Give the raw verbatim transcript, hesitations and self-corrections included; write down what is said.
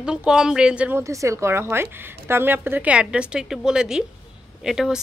একদম কম রেঞ্জের মধ্যে সেল করা হয়। তো আমি আপনাদেরকে অ্যাড্রেসটা একটু বলে দিই। এটা হচ্ছে।